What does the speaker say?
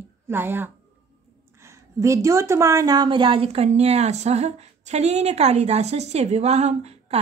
लाया। विद्योत्तमा नाम राजकन्यया सह छलेन कालिदासस्य विवाहं।